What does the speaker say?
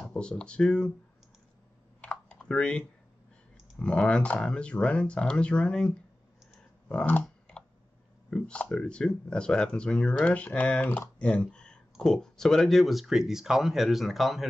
So 2, 3. Come on, time is running, time is running. Oops, 32. That's what happens when you rush, and in. Cool. So what I did was create these column headers, and the column headers